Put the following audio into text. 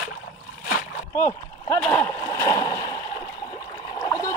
Oh,